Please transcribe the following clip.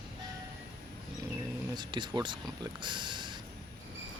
University sports complex.